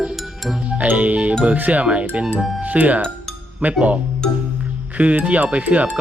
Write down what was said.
ไอเบิกเสื้อใหม่เป็นเสื้อไม่ปอก คือที่เอาไปเคลือบก็